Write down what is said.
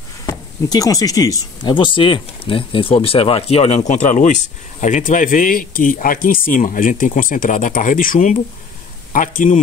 Em que consiste isso? É você, né? Se a gente for observar aqui, olhando contra a luz, a gente vai ver que aqui em cima a gente tem concentrada a carga de chumbo, aqui no